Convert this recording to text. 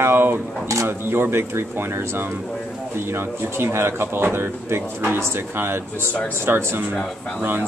How, your big three-pointers, your team had a couple other big threes to kind of start some runs.